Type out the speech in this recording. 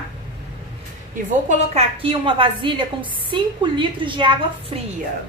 E vou colocar aqui uma vasilha com 5 litros de água fria.